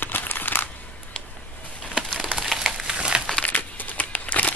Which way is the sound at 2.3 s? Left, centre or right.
Centre.